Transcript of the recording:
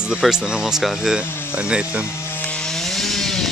This is the person that almost got hit by Nathan.